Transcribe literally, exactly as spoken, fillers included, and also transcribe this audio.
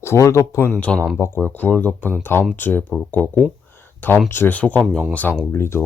구월더프는 전 안 봤고요. 구월더프는 다음 주에 볼 거고 다음 주에 소감 영상 올리도록.